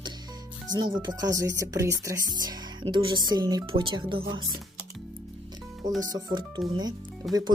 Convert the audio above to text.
Знову показується пристрасть, дуже сильний потяг до вас. Колесо фортуни. Ви